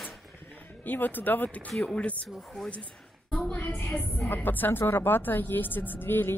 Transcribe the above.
И вот туда вот такие улицы выходят. Вот по центру Рабата есть две или